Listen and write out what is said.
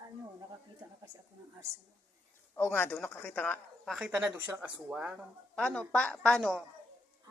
Ano, nakakita na kasi ako ng aso. Oo nga daw, nakakita na daw siya ng aswang. Paano? Paano?